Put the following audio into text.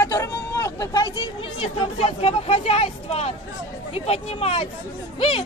Которому мог бы пойти министром сельского хозяйства и поднимать. Вы